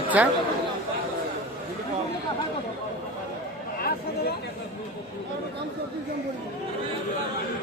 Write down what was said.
আচ্ছা।